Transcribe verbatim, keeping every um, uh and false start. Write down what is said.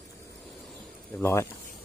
เรียบร้อย